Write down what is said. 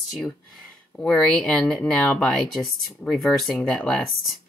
You worry, and now by just reversing that last